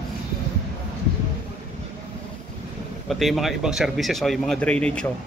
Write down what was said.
Pati yung mga ibang services, oh, yung mga drainage, oh.